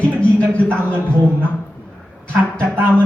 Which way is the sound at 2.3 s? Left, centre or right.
Right.